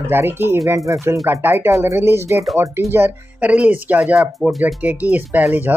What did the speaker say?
जारी की। इवेंट में फिल्म का title, release date और टीजर रिलीज किया गया। प्रोजेक्ट के की इस पहली झलक।